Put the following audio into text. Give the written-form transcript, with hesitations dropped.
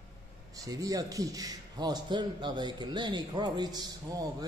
Sevilla Kitsch Hostel avec Lenny Kravitz.